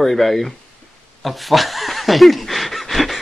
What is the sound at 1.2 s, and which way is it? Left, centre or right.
Snicker, centre.